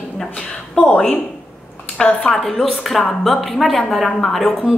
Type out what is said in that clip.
Poi fate lo scrub prima di andare al mare o comunque.